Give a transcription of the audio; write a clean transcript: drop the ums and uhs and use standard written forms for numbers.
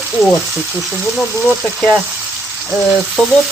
Оцету, щоб воно було таке солодке.